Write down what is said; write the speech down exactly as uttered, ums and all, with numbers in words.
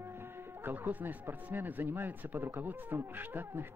Колхозные спортсмены занимаются под руководством штатных.